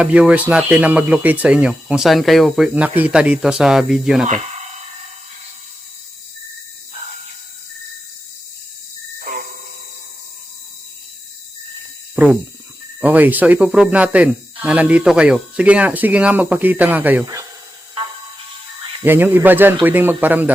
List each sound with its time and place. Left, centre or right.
0.0 s speech: centre
9.1 s a sound: right
12.1 s speech: centre
18.9 s speech: centre